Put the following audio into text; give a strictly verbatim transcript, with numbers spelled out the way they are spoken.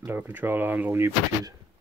Lower control arms, all new bushes.